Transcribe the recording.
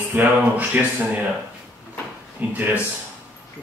Отстояваме обществения интерес.